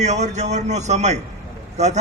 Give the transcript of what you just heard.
અવર જવરનો સમય તથા.